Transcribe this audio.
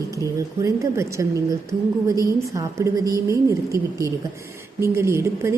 இருக்கிறீர்கள். குறைந்தபட்சம் நீங்கள் தூங்குவதையும் சாப்பிடுவதையுமே நிறுத்திவிட்டீர்கள். நீங்கள் எடுப்பதை.